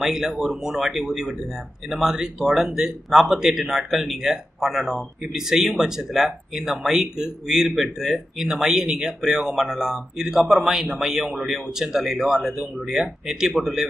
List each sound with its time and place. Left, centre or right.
0.0 s speech: centre